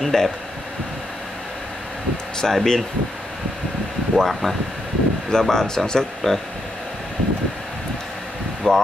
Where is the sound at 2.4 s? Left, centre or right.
Centre.